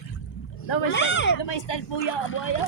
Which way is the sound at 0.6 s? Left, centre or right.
Left.